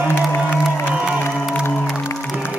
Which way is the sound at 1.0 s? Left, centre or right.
Right.